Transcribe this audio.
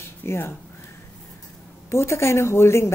Yeah. Both are kind of holding